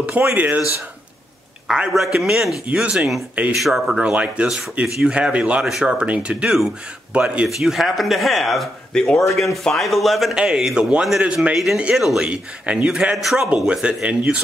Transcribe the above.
The point is, I recommend using a sharpener like this if you have a lot of sharpening to do, but if you happen to have the Oregon 511A, the one that is made in Italy, and you've had trouble with it, and